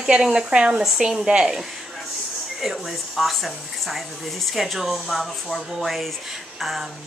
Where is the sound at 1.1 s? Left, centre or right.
Centre.